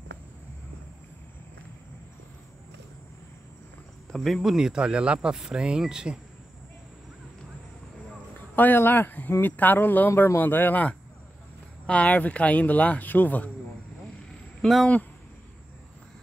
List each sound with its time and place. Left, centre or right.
4.1 s speech: centre
8.4 s speech: left